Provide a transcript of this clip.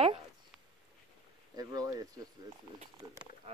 It really is just, it's.